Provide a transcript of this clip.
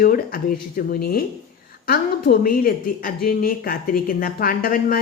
അപേക്ഷിച്ചു, മുനി, അങ്ങ് ഭൂമിയിലെത്തി അർജുനനെ കാത്തിരിക്കുന്ന പാണ്ഡവന്മാർ.